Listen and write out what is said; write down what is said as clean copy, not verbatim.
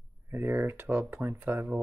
Right here, 12.5 volts.